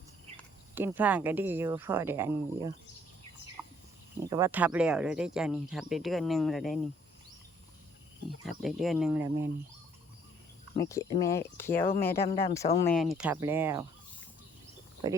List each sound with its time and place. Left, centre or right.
0.8 s speech: centre
3.6 s a sound: centre
4.3 s speech: centre
8.4 s speech: centre
10.8 s speech: centre
12.2 s speech: centre
15.0 s speech: centre